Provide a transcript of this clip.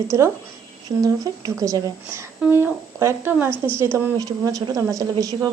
ভিতরেও সুন্দরভাবে ঢুকে যাবে। আমি কয়েকটা মাছ নিয়েছি, যেহেতু আমার মিষ্টি কুমড়া ছোটো, তোমরা চাইলে বেশি করে।